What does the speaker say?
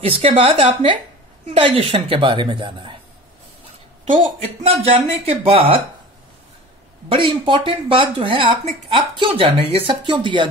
इसके बाद आपने डाइजेशन के बारे में जाना है। तो इतना जानने के बाद बड़ी इंपॉर्टेंट बात जो है, आपने आप क्यों जाना, ये सब क्यों दिया?